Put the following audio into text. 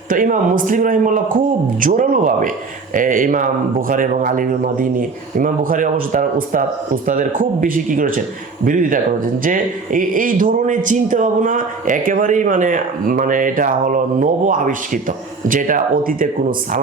তো ইমাম মুসলিম রহিমাহুল্লাহ খুব জোরালোভাবে ইমাম বুখারী এবং আলী মাদিনী, ইমাম বুখারী অবশ্য তার উস্তাদের খুব বেশি কি করেছেন, বিরোধিতা করেছেন যে এই ধরনের চিন্তা ভাবনা একেবারেই মানে মানে এটা হলো নব আবিষ্কৃত, যেটা অতীতে কোনো।